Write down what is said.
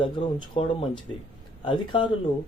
దగ్గర ఉంచుకోవడం మంచిది. అధికారులు.